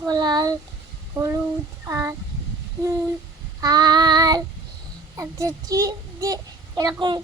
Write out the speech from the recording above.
লাল, হলুদ আর নুন আর একটা চিপ দিয়ে এরকম।